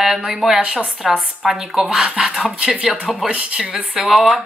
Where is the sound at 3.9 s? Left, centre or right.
Centre.